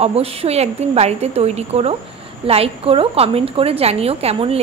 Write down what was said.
অবশ্যই একদিন বাড়িতে তৈরি করো, লাইক করো, কমেন্ট করে জানিও কেমন।